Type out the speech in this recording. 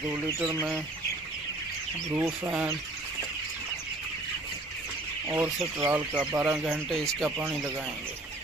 2 litre में Brufen और Citral का 12 घंटे इसका पानी लगाएंगे।